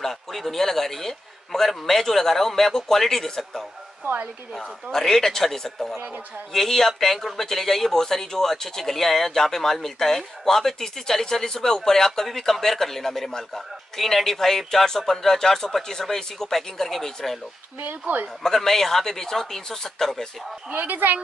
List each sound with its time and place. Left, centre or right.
0.0 s speech: centre
4.0 s speech: right
4.9 s speech: centre
17.7 s speech: right
18.4 s speech: centre
20.7 s speech: right